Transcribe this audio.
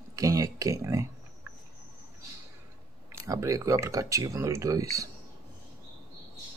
Quem é quem, né? Abri aqui o aplicativo nos dois.